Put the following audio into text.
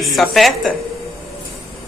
Isso, aperta.